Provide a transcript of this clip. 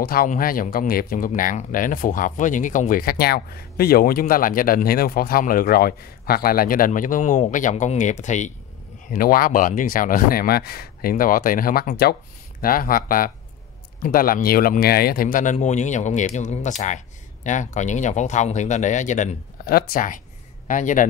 Thông ha, dòng công nghiệp, dòng công nặng để nó phù hợp với những cái công việc khác nhau. Ví dụ như chúng ta làm gia đình thì nó phổ thông là được rồi, hoặc là làm gia đình mà chúng ta mua một cái dòng công nghiệp thì nó quá bền chứ sao nữa nè mà, thì chúng ta bỏ tiền nó hơi mắc một chút đó. Hoặc là chúng ta làm nhiều làm nghề thì chúng ta nên mua những dòng công nghiệp chúng ta xài nha. Còn những dòng phổ thông thì chúng ta để ở gia đình ít xài. Gia đình.